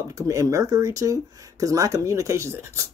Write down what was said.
And Mercury too, because my communications.